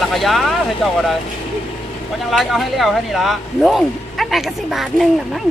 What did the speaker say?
ละกะยาให้เจ้าก็ได้ ว่ายังไรเอาให้แล้วให้นี่ละ ลุงอันนั้นก็สิบาทหนึ่งละมั้ง